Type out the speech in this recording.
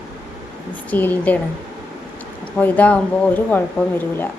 സ്റ്റീലിന്റെയാണ്. അപ്പോൾ ഇതാകുമ്പോൾ ഒരു കുഴപ്പവും വരില്ല.